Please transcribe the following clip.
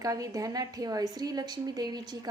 ऐकावी, ध्यानात ठेवावी. श्री लक्ष्मी देवीची.